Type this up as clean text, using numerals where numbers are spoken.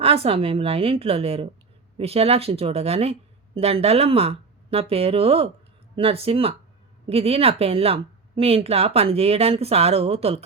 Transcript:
ఆ సమయంలో ఆయన ఇంట్లో లేరు. విశాలాక్షిని చూడగానే, దండాలమ్మ, నా పేరు నరసింహ, గిది నా పెళ్ళాం, మీ ఇంట్లో పని చేయడానికి సారు.